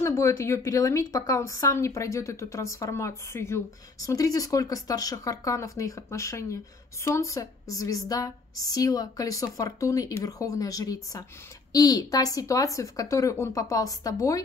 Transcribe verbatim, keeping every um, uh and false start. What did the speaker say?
Будет ее переломить, пока он сам не пройдет эту трансформацию. Смотрите, сколько старших арканов на их отношения. Солнце, звезда, сила, колесо фортуны и верховная жрица. И та ситуация, в которую он попал с тобой,